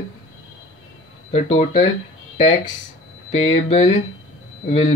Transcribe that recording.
The total tax payable will